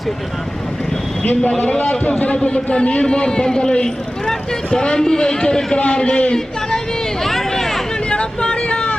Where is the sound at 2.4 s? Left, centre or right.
Left.